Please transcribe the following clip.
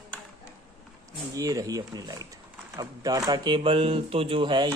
ये रही अपनी लाइट। अब डाटा केबल तो जो है।